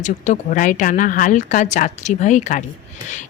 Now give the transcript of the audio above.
যুক্ত ঘোড়ায় টানা হালকা যাত্রীবাহী গাড়ি।